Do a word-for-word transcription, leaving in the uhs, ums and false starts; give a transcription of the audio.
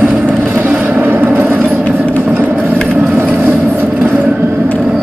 (no speech)